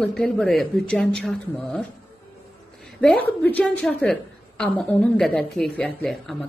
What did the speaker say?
Tilbury büdcən çatmır və yaxud büdcən çatır, amma onun qədər keyfiyyətli, amma